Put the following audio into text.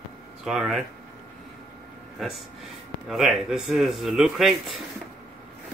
It's gone, right? Yes. Okay, this is Loot Crate.